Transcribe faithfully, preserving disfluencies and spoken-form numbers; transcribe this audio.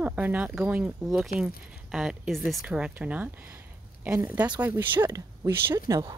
Are not going looking at is this correct or not. And that's why we should. We should know.